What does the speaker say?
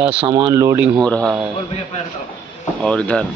सामान लोडिंग हो रहा है और इधर।